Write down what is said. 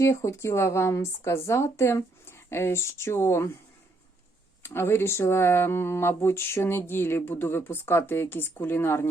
Ще хотіла вам сказати, що вирішила, мабуть, щонеділі буду випускати якісь кулінарні.